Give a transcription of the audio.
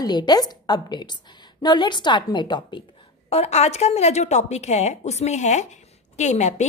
Latest updates. Now let's start my topic. और आज का मेरा जो टॉपिक है उसमें है के मैपिंग।